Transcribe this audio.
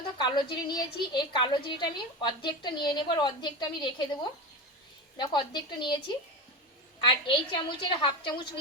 কালো জিরে নিয়েছি, এই কালো জিরেটা আমি অর্ধেকটা নিয়ে নেবো আর অর্ধেকটা আমি রেখে দেবো। দেখো অর্ধেকটা নিয়েছি, আর এই চামচের হাফ চামচ।